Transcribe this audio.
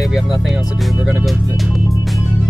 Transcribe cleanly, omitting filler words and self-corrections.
We have nothing else to do. We're gonna go to the...